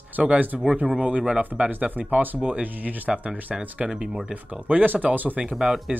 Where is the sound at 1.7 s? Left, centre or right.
Right.